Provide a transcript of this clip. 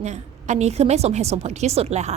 เนี่ย อันนี้คือไม่สมเหตุสมผลที่สุดเลยค่ะ